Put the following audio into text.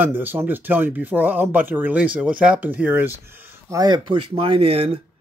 This, so I'm just telling you before I'm about to release it. What's happened here is I have pushed mine in.